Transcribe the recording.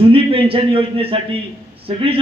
जुनी पेन्शन योजनेसाठी सगळी.